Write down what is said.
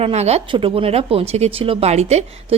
নাগাদ ছোটো বোনেরা পৌঁছে গেছিলো বাড়িতে। তো।